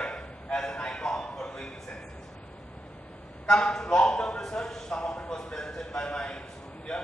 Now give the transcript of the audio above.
As an icon for doing the census. Coming to long-term research, some of it was presented by my student here.